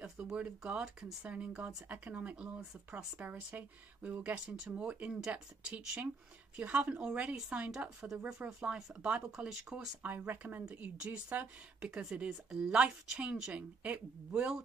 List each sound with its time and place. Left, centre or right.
0.0 s speech: centre
10.0 s speech: right
11.9 s speech: centre